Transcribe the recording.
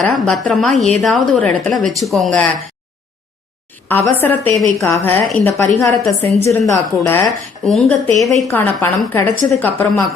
பத்திரமா ஏதாவது ஒரு இடத்துல வச்சுக்கோங்க. அவசர தேவைக்காக இந்த பரிகாரத்தை செஞ்சிருந்தா கூட உங்க தேவைக்கான பணம் கிடைச்சதுக்கு அப்புறமா.